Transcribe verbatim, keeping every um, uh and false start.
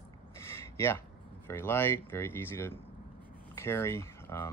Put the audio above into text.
Yeah, very light, very easy to carry. Um,